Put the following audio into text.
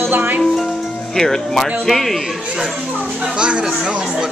Lime? Here at Martini's. If I had known what